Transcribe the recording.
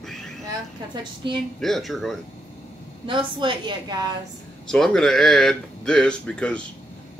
Yeah, can I touch your skin? Yeah, sure, go ahead. No sweat yet, guys. So I'm going to add this because